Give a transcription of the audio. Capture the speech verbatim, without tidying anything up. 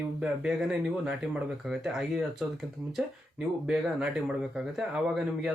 ನೀವು ಬೇಗನೆ ನೀವು ನಾಟಿ ಮಾಡಬೇಕಾಗತ್ತೆ. ಅಗಿ ಹಚ್ಚೋದಕ್ಕಿಂತ ಮುಂಚೆ ನೀವು ಬೇಗ ನಾಟಿ ಮಾಡಬೇಕಾಗತ್ತೆ. ಆವಾಗ ನಿಮಗೆ.